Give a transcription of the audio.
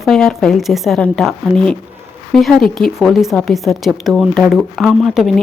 FIR file చేశారంట అని విహారికి police officer చెప్తూ ఉంటాడు. ఆ మాట విని